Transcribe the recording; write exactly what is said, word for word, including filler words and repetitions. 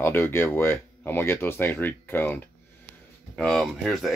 I'll do a giveaway. I'm gonna get those things reconed. Um, here's the